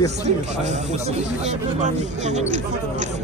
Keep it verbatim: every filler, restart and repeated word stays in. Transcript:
Ihr Handy fotografieren.